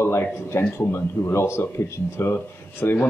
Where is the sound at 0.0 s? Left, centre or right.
Left.